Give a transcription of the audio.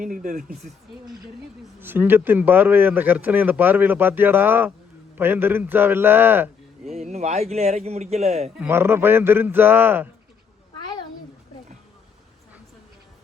மீனுக்கிட்ட இருந்துச்சு. சிங்கத்தின் பார்வை, அந்த கர்ச்சனை அந்த பார்வையில பாத்தியாடா? பையன் தெரிஞ்சா இல்ல? ஏ, இன்னும் வாய்க்குள்ள இறக்கி முடிக்கல. மரண பையன் தெரிஞ்சா? வாயில வந்து.